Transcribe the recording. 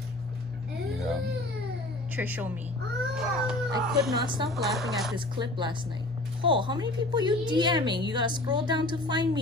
Yeah. Trish, show me. I could not stop laughing at this clip last night. Oh, how many people you DMing? You gotta scroll down to find me.